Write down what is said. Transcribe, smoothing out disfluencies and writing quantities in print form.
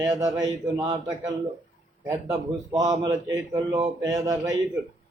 పేద రైతు నాటకంలో పెద్ద భూస్వాముల చేతుల్లో పేద రైతులు.